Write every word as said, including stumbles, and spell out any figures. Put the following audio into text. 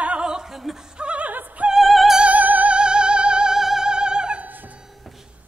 Falcon has perched.